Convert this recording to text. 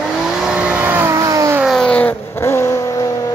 (no speech)